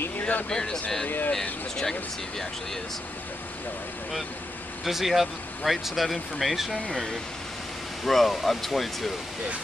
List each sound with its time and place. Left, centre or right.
0.5 s speech: centre
1.0 s speech: left
1.8 s speech: centre
4.8 s speech: centre
8.0 s speech: centre